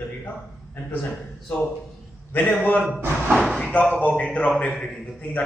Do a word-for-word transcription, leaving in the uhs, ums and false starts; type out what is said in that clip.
The data and present it. So whenever we talk about interoperability, the thing that